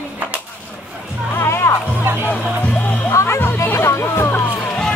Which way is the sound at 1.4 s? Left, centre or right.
Left.